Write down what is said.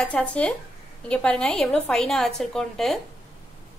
அரைச்சாச்சு. இங்கே பாருங்கள் எவ்வளோ ஃபைனாக அரைச்சிருக்கோன்ட்டு.